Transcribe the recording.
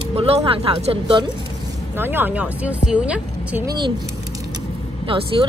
Một lô hoàng thảo Trần Tuấn. Nó nhỏ nhỏ xíu xíu nhá, 90.000. Nhỏ xíu.